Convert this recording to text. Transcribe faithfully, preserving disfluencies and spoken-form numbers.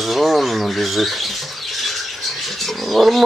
Вон она лежит. Нормально.